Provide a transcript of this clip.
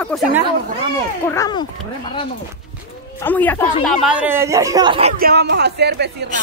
A cocinar. Corramos. Corramos. Vamos a ir a cocinar. La madre de Dios, ¿qué vamos a hacer, Besirra?